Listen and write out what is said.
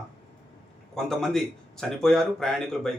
కొంతమంది చనిపోయారు. ప్రయాణికులు.